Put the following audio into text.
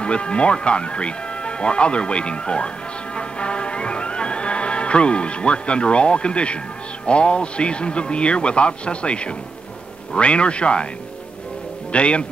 With more concrete or other waiting forms. Crews worked under all conditions, all seasons of the year without cessation, rain or shine, day and